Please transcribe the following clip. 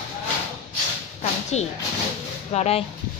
Cắm chỉ vào đây.